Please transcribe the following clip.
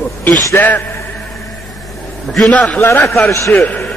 İşte günahlara karşı.